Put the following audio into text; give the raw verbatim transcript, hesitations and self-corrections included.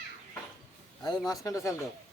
আরে মাঝখানটা চাল দাও।